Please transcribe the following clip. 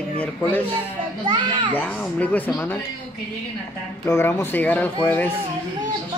Miércoles, ya, ombligo de semana. Logramos llegar al jueves.